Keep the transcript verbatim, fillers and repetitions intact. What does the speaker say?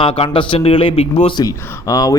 കണ്ടസ്റ്റൻറ്റുകളെ big ബോസിൽ.